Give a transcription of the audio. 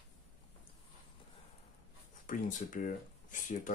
В принципе, все.